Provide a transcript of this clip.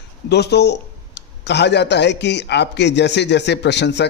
दोस्तों, कहा जाता है कि आपके जैसे जैसे प्रशंसक